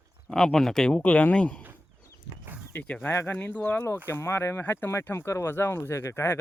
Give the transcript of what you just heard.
આપણને કંઈ ઉકલે નહીં. એ કે ગાયા ગા નીંદવા હાલો, કે મારે હવે હાથમ આઠમ કરવા જવાનું છે, કે ગાયા.